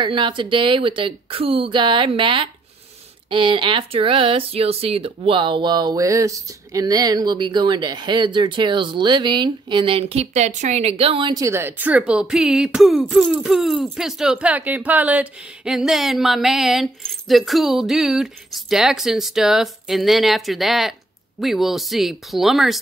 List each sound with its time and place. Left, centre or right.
0.0 s speech: right; by 22.8 s centre